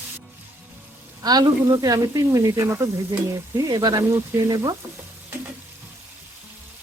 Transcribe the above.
আলুগুলোকে আমি 3 মিনিটের মতো ভেজে নিয়েছি। এবার আমি উঠিয়ে নেব।